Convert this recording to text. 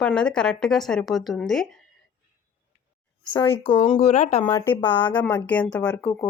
అన్నది కరెక్ట్గా సరిపోతుంది. సో ఈ గోంగూర టమాటీ బాగా మగ్గేంత వరకు.